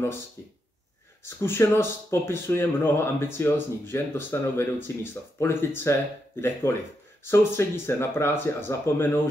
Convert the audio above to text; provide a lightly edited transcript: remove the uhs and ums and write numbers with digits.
Zkušenost popisuje mnoho ambiciózních žen, dostanou vedoucí místo v politice, kdekoliv. Soustředí se na práci a zapomenou,